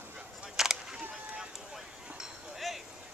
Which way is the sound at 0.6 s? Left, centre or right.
Centre.